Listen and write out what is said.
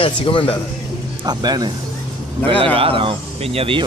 Ragazzi, com'è andata? Va bene, bella gara, impegnativa.